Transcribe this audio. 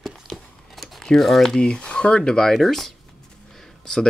Here are the card dividers. So